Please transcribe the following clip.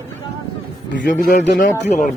Bu gemilerde ne yapıyorlar?